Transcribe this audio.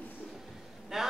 Now.